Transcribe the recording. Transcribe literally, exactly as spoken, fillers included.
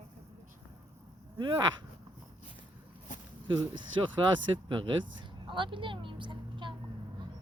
Ya. Kız çok rahatsız etme kız. Alabilir miyim seni kucağıma?